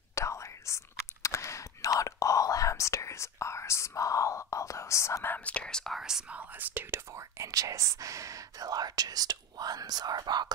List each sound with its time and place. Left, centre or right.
0.1 s whispering: left
1.8 s whispering: left
5.6 s speech: centre
6.0 s speech: right